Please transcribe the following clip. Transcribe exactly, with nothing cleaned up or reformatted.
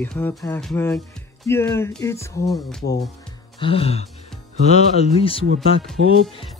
Huh, Pac-Man? Yeah, it's horrible. Well, at least we're back home.